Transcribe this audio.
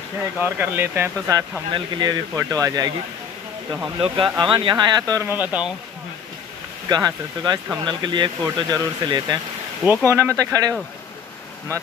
एक और कर लेते हैं तो शायद थंबनेल के लिए भी फ़ोटो आ जाएगी। तो हम लोग का अमन यहाँ आया तो और मैं बताऊँ कहाँ से। तो गाइस थंबनेल के लिए एक फ़ोटो ज़रूर से लेते हैं। वो कोना में तो खड़े हो मत।